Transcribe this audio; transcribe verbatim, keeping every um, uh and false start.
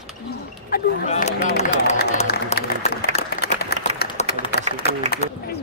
Aduh. Bravo, bravo, bravo. Dikasih ujung.